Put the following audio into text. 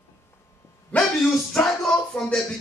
Maybe you struggle from the beginning.